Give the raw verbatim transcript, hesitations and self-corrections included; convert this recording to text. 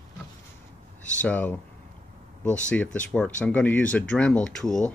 So we'll see if this works. I'm going to use a Dremel tool.